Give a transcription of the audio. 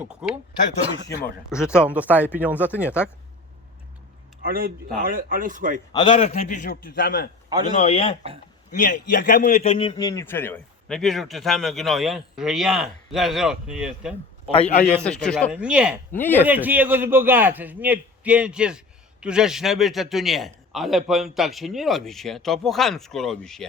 Tak to być nie może. Że co, on dostaje pieniądze, a ty nie, tak? Ale, Tak. ale słuchaj, A zaraz napiszą te same gnoje. Nie, jak ja mówię, to nie przerywaj. Napiszą te same gnoje, że ja zazdrosny jestem o pieniądze A jesteś, Krzysztof? i tak dalej. Nie. Nie jesteś. Możecie jego wzbogacać. Mnie pieniądz jest tu rzecz nabyta, tu nie. Ale powiem tak się nie robi się. To po chamsku robi się.